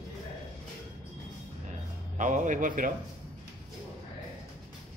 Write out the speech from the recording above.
आओ आओ एक बार फिर आओ।